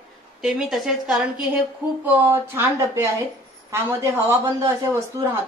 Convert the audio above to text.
ते मी तसेच, कारण की हे खूप छान डबे आहेत, ह्यामध्ये हवाबंद अशा वस्तू राहतात.